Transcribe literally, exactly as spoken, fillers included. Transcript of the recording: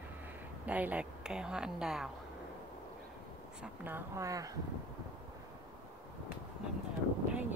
Đây là cây hoa anh đào sắp nở hoa. Năm nào cũng thấy.